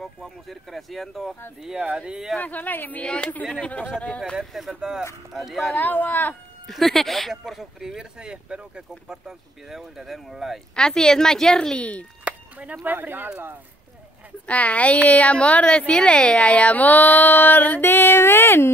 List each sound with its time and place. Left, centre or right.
0.0 s speech: centre
1.6 s speech: centre
2.4 s speech: left
3.0 s a woman's voice: left
4.4 s speech: centre
5.8 s speech: left
6.7 s speech: centre
7.8 s speech: centre
10.8 s a woman's voice: centre
11.7 s a woman's voice: left
12.3 s a sound: right
12.8 s speech: right
14.4 s a woman's voice: left
17.8 s speech: left